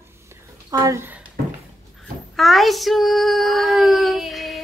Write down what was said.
और आयशु।